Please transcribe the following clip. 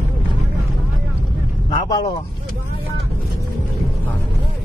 Kenapa lo?